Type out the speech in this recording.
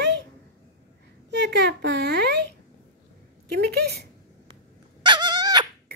You got bye. Give me a kiss.